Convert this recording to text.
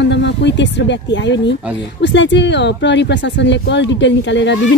सम्बन्धमा कोही तेस्रो व्यक्ति आयो नि, उसलाई चाहिँ प्रहरी प्रशासनले कल डिटेल निकालेर विभिन्न।